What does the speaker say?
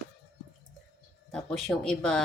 Tapos yung iba,